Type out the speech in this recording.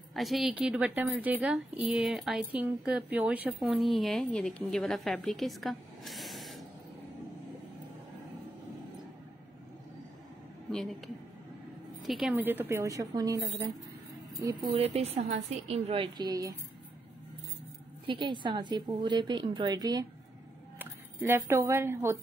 अच्छा, एक ही दुपट्टा मिल जाएगा। ये I think pure chiffon ही है। ये देखेंगे, ये वाला फैब्रिक है इसका, ये देखिए, ठीक है। मुझे तो प्योर शिफॉन ही लग रहा है। ये पूरे पे इस तरह से एम्ब्रॉयडरी है ये, ठीक है, इस तरह से पूरे पे एम्ब्रॉयडरी है। Left over.